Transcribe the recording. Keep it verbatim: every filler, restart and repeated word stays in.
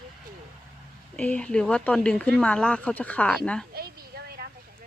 เอ๊ะหรือว่าตอนดึงขึ้นมารากเขาจะขาดนะ